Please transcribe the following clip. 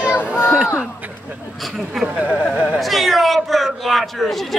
See, you're all bird watchers. You